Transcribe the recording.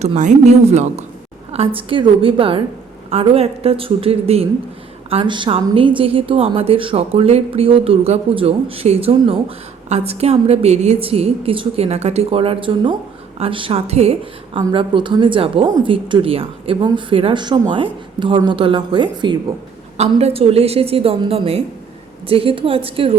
To my new vlog. আজকে রবিবার, আরও একটা ছুটির দিন, আর সামনেই যেহেতু আমাদের সকলের প্রিয় দুর্গাপুজো, সেই জন্য আজকে আমরা বেরিয়েছি কিছু কেনাকাটি করার জন্য। আর সাথে আমরা প্রথমে যাব ভিক্টোরিয়া এবং ফেরার সময় ধর্মতলা হয়ে ফিরব। আমরা চলে এসেছি দমদমে। যেহেতু আজকে